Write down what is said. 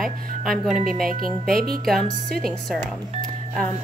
I'm going to be making Baby Gum Soothing Serum.